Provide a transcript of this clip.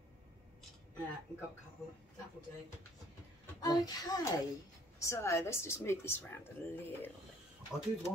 Yeah, we've got a couple. That will do. Okay, so let's just move this round a little bit. I did.